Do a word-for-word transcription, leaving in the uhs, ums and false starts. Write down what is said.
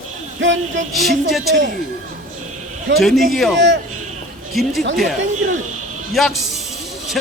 신재철이, 전희경, 김진태 약.